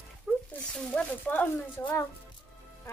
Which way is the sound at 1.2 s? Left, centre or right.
Left.